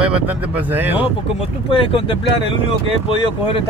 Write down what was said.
Hay bastante pasajeros. No, pues como tú puedes contemplar, el único que he podido coger esta